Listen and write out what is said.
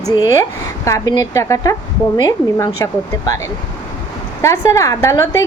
যেয়ে কাবিনের টাকাটা কমে মীমাংসা করতে পারেন। তাছাড়া আদালতে